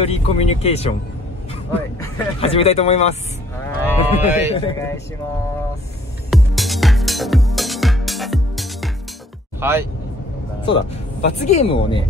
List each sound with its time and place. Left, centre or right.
0.0 s speech: centre
2.4 s speech: centre
3.9 s speech: centre
4.6 s speech: centre
6.3 s music: centre
9.6 s speech: centre
10.6 s speech: centre